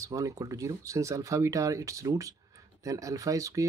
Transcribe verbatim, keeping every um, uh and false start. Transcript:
one equal to zero. Since alpha beta are its roots, then alpha square.